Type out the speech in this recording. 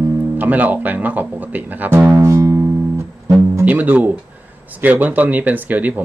ทำให้เราออกแรงมากกว่าปกตินะครับ ทีนี้มาดูสเกลเบื้องต้นนี้เป็นสเกลที่ผม